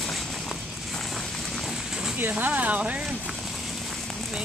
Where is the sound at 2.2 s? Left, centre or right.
Right.